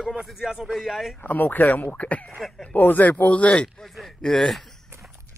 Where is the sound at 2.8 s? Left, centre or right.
Left.